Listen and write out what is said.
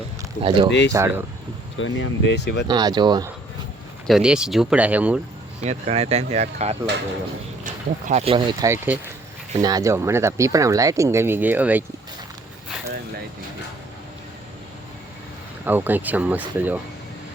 આ જો ઝાડો. જો ની આમ દેશી બતા. હા, જો જો દેશી ઝૂંપડા છે મૂળ. મેં તો ઘણા ટાઈમથી આ ખાટલો જોયો. ખાટલો છે ખાઈ છે. અને આ જો મને તો પીપળામાં લાઇટિંગ ગમી ગઈ હો બાકી. લાઇટિંગ. આવું કંઈક છે મસ્ત જો.